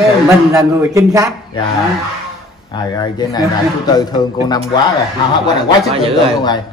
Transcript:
Mình là người trinh sát. Dạ. Trời ơi, trên này là chú Tư thương cô Năm quá rồi. Quá này quá sức tưởng tượng luôn rồi.